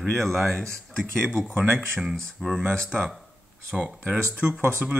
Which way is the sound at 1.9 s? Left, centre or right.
Centre.